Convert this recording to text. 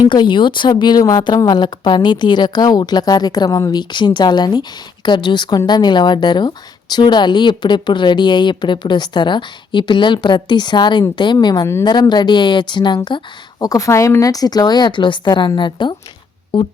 ఇంకా యూత్ సభ్యులు మాత్రం వాళ్ళకి పని తీరక ఊట్ల కార్యక్రమం వీక్షించాలని ఇక్కడ చూసుకుంటా నిలబడ్డారు. చూడాలి ఎప్పుడెప్పుడు రెడీ అయ్యి ఎప్పుడెప్పుడు వస్తారా. ఈ పిల్లలు ప్రతిసారి ఇంతే, మేమందరం రెడీ అయ్యి వచ్చినాక ఒక 5 మినిట్స్ ఇట్లా పోయి అట్లా వస్తారు అన్నట్టు.